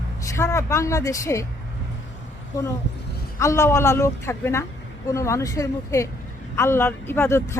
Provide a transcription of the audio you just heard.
সারা বাংলাদেশে কোনো আল্লাহওয়ালা লোক থাকবে না, কোনো মানুষের মুখে আল্লাহর ইবাদত।